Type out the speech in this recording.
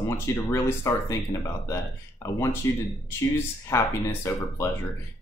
I want you to really start thinking about that. I want you to choose happiness over pleasure.